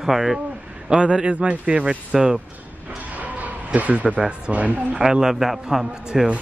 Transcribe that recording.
Cart. Oh, that is my favorite soap. This is the best one. I love that pump too.